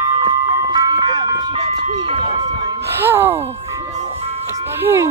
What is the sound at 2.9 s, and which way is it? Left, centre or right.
Music, centre.